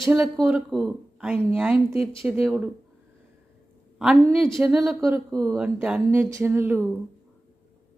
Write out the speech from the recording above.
ప్రజల కొరకు ఆయన న్యాయం తీర్చే దేవుడు. అన్య జనుల కొరకు అంటే అన్య జనులు.